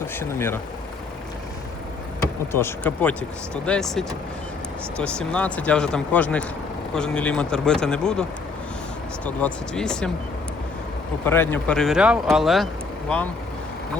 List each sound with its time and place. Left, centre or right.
0.2 s speech: centre
2.5 s speech: centre
11.3 s speech: centre